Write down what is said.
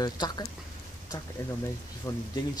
Takken. Takken en dan heb je van die dingetjes.